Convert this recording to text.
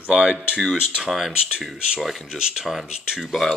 Divide 2 is times 2, so I can just times 2 by